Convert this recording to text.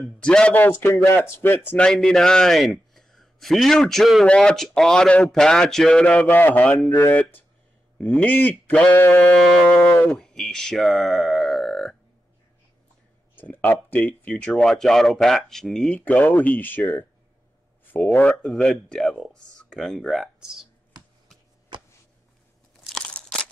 Devils. Congrats, Fitz 99. Future Watch Auto Patch out of 100. Nico Hischier. It's an update Future Watch Auto Patch. Nico Hischier for the Devils. Congrats.